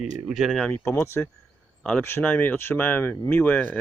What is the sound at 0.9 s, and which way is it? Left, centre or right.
Speech, left.